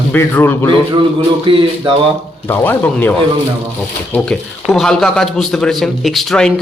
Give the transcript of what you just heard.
বেডরোলগুলো। বেডরোলগুলোকে দেওয়া। দেওয়া এবং নেওয়া। এবং নেওয়া। ওকে ওকে, খুব হালকা কাজ, বুঝতে পেরেছেন। এক্সট্রা।